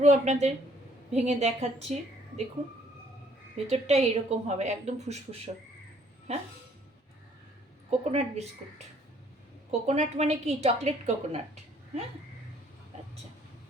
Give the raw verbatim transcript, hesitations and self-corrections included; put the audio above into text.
পুরো আপনাদের ভেঙে দেখাচ্ছি, দেখুন ভেতরটা এরকম হবে, একদম ফুসফুসো। হ্যাঁ, coconut biscuit. Coconut মানে কি? Chocolate coconut. হ্যাঁ, আচ্ছা।